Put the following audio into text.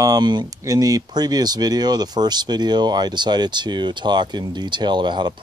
In the previous video, the first video, I decided to talk in detail about how to